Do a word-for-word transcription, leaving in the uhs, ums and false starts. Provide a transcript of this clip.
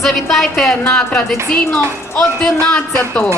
Завітайте на традиційну одинадцяту.